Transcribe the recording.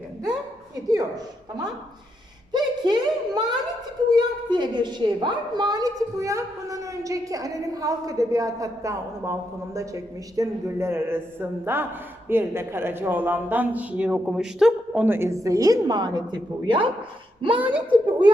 Şeklinde gidiyor. Tamam. Peki mani tipi uyak diye bir şey var. Mani tipi uyak bundan önceki anonim halk edebiyatı, hatta onu balkonumda çekmiştim güller arasında. Bir de Karacaoğlan'dan şiir okumuştuk. Onu izleyin. Mani tipi uyak. Mani tipi uyak.